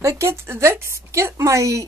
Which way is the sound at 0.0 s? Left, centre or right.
Right.